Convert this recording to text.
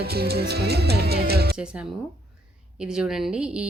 చూసేసుకొని బయటకు అయితే వచ్చేసాము. ఇది చూడండి, ఈ